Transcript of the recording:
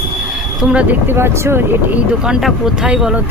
তোমরা দেখতে পাচ্ছ এই দোকানটা কোথায় বলো?